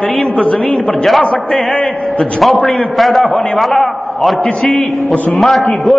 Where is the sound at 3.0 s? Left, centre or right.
Centre.